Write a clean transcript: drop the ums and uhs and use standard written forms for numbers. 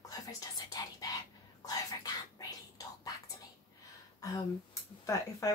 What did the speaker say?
Clover's just a teddy bear. Clover can't really talk back to me. But if I